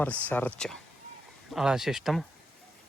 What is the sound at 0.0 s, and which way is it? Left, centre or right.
Speech, centre.